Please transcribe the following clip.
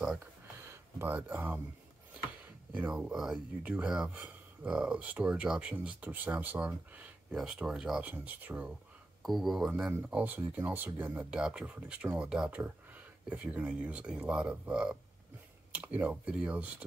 Suck. But you know, you do have storage options through Samsung. You have storage options through Google, and then also you can also get an adapter for an external adapter if you're going to use a lot of you know, videos.